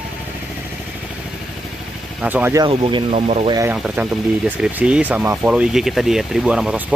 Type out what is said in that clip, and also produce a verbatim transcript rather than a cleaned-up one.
Langsung aja hubungin nomor W A yang tercantum di deskripsi, sama follow I G kita di et tribuana motorsport.